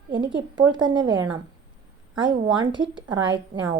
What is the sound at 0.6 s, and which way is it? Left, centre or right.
A woman's voice, centre.